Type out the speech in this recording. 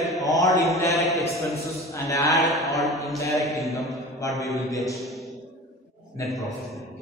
All indirect expenses and add all indirect income, what we will get? Net profit.